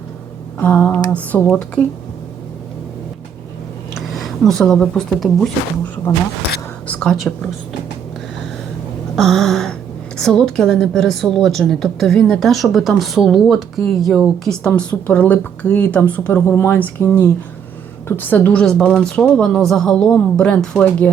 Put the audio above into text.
Солодкий. Мусила випустити бусю, тому що вона скаче просто. Солодкий, але не пересолоджений. Тобто він не те, щоб там солодкий, якийсь там суперлипкий, там супергурманський, ні. Тут все дуже збалансовано. Загалом бренд Fueguia.